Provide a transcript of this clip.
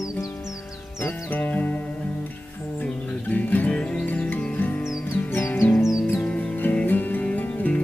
A thought for decay.